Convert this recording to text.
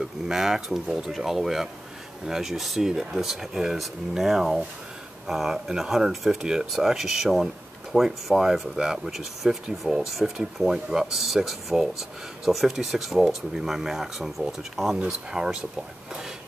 The maximum voltage all the way up, and as you see that this is now in 150, it's actually showing 0.5 of that, which is 50 volts, 50.6 volts. So 56 volts would be my maximum voltage on this power supply.